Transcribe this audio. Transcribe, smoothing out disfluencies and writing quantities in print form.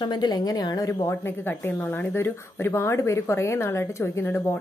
ഇൻസ്ട്രുമെന്റിൽ എങ്ങനെയാണ് ഒരു boat neck cut ചെയ്യുന്നുള്ളതാണ്. ഇതൊരു ഒരുപാട് പേര് കുറേ നാളായിട്ട് ചോദിക്കുന്നുണ്ട്. ബോട്ട്